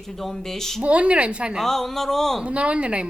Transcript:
Şekilde 15. Bu 10 liraymış anne. Aa, onlar 10. Bunlar 10 liraymış.